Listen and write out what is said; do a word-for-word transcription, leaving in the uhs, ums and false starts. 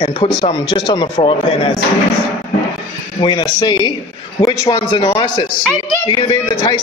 And put some just on the fry pan as is. We're gonna see which one's the nicest. You're gonna be able to taste.